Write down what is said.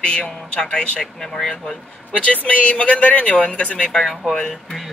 Yung Chiang Kai-shek Memorial Hall. Which is may maganda rin yun kasi may parang hall.